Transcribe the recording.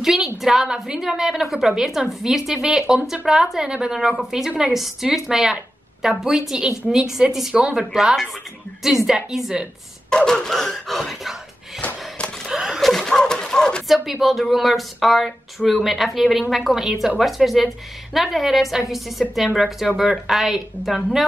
Ik weet niet, drama. Vrienden van mij hebben nog geprobeerd om 4TV om te praten en hebben er nog op Facebook naar gestuurd. Maar ja, dat boeit die echt niks, hè. Het is gewoon verplaatst. Dus dat is het. Oh my god. So people, the rumors are true. Mijn aflevering van Komen Eten wordt verzet naar de herfst, augustus, september, oktober. I don't know.